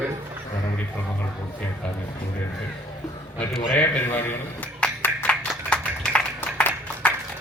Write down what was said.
നടപടിക്രമങ്ങൾ പൂർത്തിയാക്കാൻ കൂടെയുണ്ട്. മറ്റു കുറേ പരിപാടികൾ.